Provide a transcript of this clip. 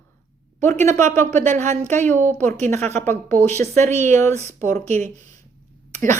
Porke napapagpadalhan kayo, porke nakakapag-post siya sa Reels, porke.